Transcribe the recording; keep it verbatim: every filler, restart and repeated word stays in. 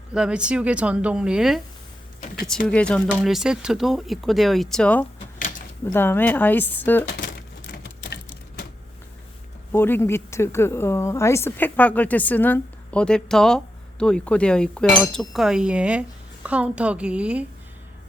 그 다음에 지우개 전동릴, 이렇게 지우개 전동릴 세트도 입고되어 있죠. 그 다음에 아이스 보링 미트 그 어, 아이스팩 박을 때 쓰는 어댑터도 입고되어 있고요. 쪼까이의 카운터기.